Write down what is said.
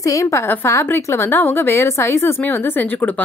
Same ஃபேப்ரிக்ல வந்து அவங்க வேறு சைஸஸ்மே வந்து செஞ்சு கொடுப்பாங்க.